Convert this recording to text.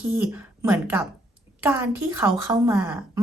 ที่เหมือนกับการที่เขาเข้ามา